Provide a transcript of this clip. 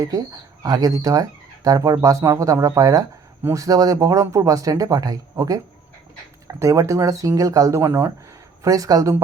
আগে দিতে হয়। তারপর বাস মারফত আমরা পায়রা মুর্শিদাবাদের বহরমপুর বাস স্ট্যান্ডে পাঠাই। ওকে, তো এবার দেখুন একটা সিঙ্গেল কালদুমা নর, ফ্রেশ কালদুম।